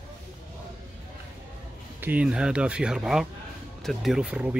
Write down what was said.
كاين هذا فيه 4 تديروا في الروبي.